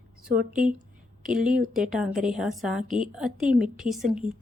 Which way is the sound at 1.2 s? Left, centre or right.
Right.